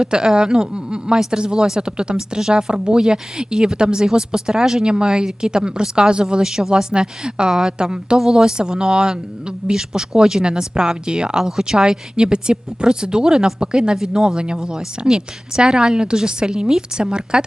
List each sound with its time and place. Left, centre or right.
0.0 s a woman's voice: centre